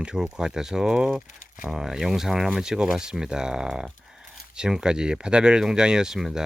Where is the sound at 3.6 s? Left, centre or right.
Centre.